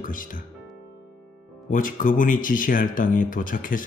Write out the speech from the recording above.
것이다. 오직 그분이 지시할 땅에 도착했을